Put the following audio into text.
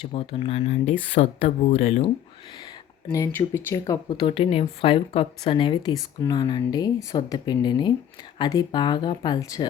చూపించబోతున్నానండి సొద్ద బూరెలు. నేను చూపించే కప్పుతోటి నేను 5 కప్స్ అనేవి తీసుకున్నానండి సొద్ద పిండిని. అది బాగా.